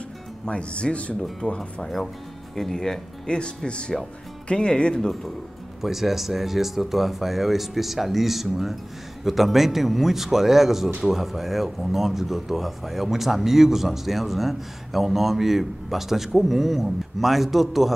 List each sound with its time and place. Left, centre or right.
0.5 s speech: left
1.6 s speech: centre
3.3 s speech: centre
5.8 s speech: centre